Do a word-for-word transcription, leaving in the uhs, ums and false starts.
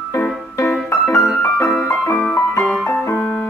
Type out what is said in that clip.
(no speech)